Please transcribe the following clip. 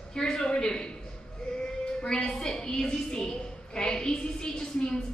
Here's what we're doing. We're gonna sit easy seat, okay? Easy seat just means